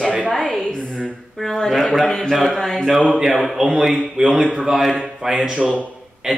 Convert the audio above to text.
Advice. Mm-hmm. We're not allowed to give financial advice. No, yeah, we only provide financial